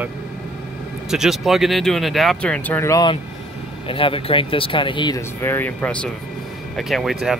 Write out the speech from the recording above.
To just plug it into an adapter and turn it on and have it crank this kind of heat is very impressive. I can't wait to have